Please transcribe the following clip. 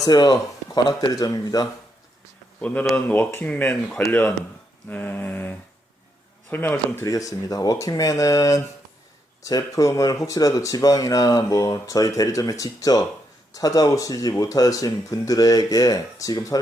안녕하세요. 관악대리점입니다. 오늘은 워킹맨 관련 설명을 좀 드리겠습니다. 워킹맨은 제품을 혹시라도 지방이나 뭐 저희 대리점에 직접 찾아오시지 못하신 분들에게 지금